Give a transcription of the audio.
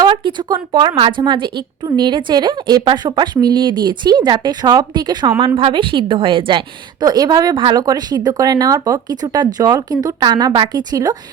দেওয়ার কিছুক্ষণ পর মাঝে মাঝে একটু নেড়ে চেড়ে এপাশ ওপাশ মিলিয়ে দিয়েছি, যাতে সব দিকে সমানভাবে সিদ্ধ হয়ে যায়। তো এভাবে ভালো করে সিদ্ধ করে নেওয়ার পর কিছুটা জল কিন্তু টানা বাকি ছিল।